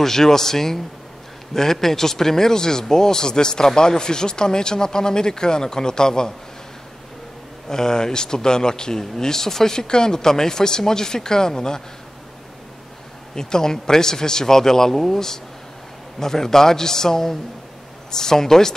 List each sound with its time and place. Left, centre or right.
0.0 s a man's voice: centre
7.7 s speech: left
13.3 s a man's voice: left